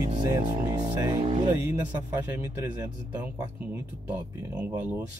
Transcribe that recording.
1.200, 1.100, por aí nessa faixa aí 1.300. Então é um quarto muito top, é um valor.